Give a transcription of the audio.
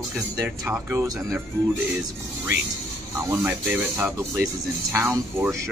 Because their tacos and their food is great. One of my favorite taco places in town for sure.